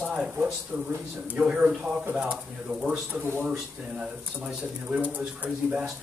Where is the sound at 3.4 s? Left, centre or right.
Centre.